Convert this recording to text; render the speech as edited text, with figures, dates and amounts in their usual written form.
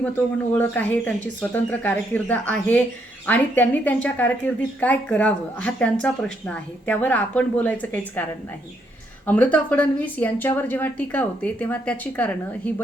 व्यक्तिमत्व म्हणून ओळख आहे, त्यांची स्वतंत्र कारकीर्द आहे आणि त्यांनी त्यांच्या कारकिर्दीत काय करावं हा त्यांचा प्रश्न आहे, त्यावर आपण बोलायचं काहीच कारण नाही. अमृता फडणवीस यांच्यावर जेव्हा टीका होते तेव्हा त्याची कारणं ही.